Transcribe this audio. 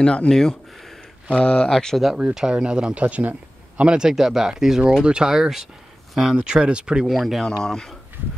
Not new. Actually, that rear tire, now that I'm touching it, I'm going to take that back. These are older tires and the tread is pretty worn down on them.